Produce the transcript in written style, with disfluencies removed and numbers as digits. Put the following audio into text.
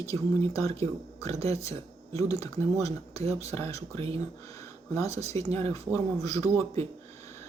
Гуманітарки крадеться. Люди, так не можна. Ти обсираєш Україну. У нас освітня реформа в жопі.